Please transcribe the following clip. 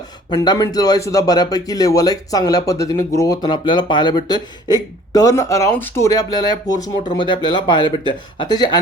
Fundamental wise सुद्धा बऱ्यापैकी level एक चांगल्या पद्धतीने ग्रो होताना आपल्याला पाहायला भेटतोय. एक turn around story आपल्याला या फोर्स मोटरमध्ये आपल्याला पाहायला भेटते. आता जे